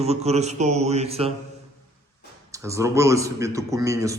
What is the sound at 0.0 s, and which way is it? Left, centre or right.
Speech, centre.